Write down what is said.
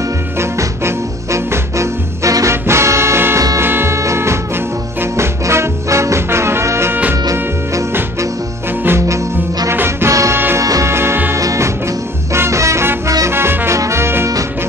(no speech)